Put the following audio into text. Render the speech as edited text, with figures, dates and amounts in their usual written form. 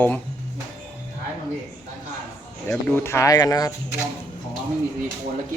ผม ท้ายมันพี่ด้านข้าง เดี๋ยวไปดูท้ายกันนะครับ ของเราไม่มีซิลิโคนแล้ว